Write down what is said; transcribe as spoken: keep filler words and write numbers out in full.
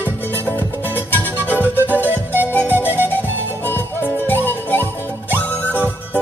(no speech)